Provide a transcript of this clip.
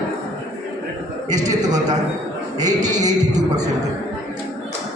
ಎಷ್ಟಿತ್ತು ಗೊತ್ತಾ? 80-82%.